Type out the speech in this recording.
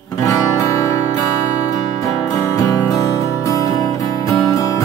(no speech)